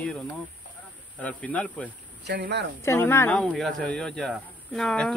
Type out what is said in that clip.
Ir o no. Pero al final, pues. Se animaron. Se animaron. Nos animamos y gracias a Dios ya. No.